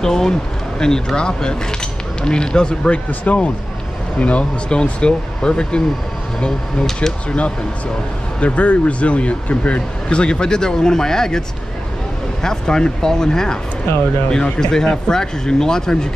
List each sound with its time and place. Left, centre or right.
0.0 s speech: centre
3.3 s speech: left
4.2 s speech: left; by 7.2 s centre
7.2 s speech: left